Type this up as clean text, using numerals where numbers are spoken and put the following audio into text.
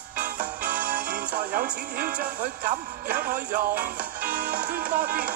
現在有錢曉將佢咁樣去用，捐多啲。